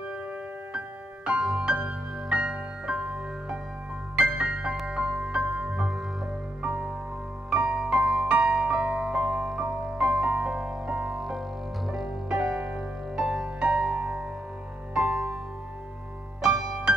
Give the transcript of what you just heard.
(no speech)